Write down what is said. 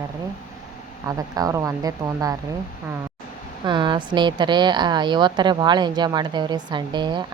ರೀ. ಅದಕ್ಕೆ ಅವ್ರು ಒಂದೇ ತೊಗೊಂಡಾರ್ರಿ. ಸ್ನೇಹಿತರೆ, ಇವತ್ತರೆ ಭಾಳ ಎಂಜಾಯ್ ಮಾಡಿದೆವು ರೀ ಸಂಡೇ.